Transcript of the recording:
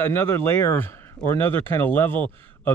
Another layer or another kind of level of